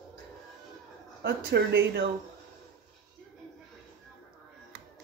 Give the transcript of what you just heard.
A tornado.